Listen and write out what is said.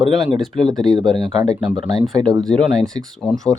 அங்கே டிஸ்பிளேல தெரியுது பாருங்கள், கான்டாக்ட் நம்பர் 95009614.